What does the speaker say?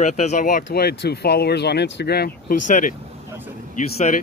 Breath as I walked away, 2 followers on Instagram. Who said it? I said it. You said it.